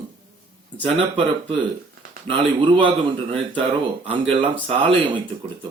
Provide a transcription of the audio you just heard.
ஜனப்பரப்பு நாளை உருவாகும் என்று நினைத்தாரோ அங்கெல்லாம் சாலை அமைத்துக் கொடுத்தவர்.